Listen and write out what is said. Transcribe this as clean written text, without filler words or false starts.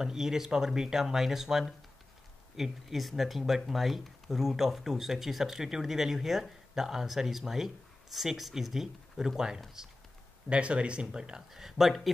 E raised power beta minus 1, it is nothing but my root of 2. So if you substitute the value here, the answer is my 6 is the required answer. That's a very simple task. But if